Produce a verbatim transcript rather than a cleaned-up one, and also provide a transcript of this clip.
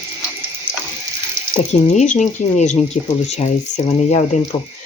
Такі ніжненькі, ніжненькі получаються вони. Я один.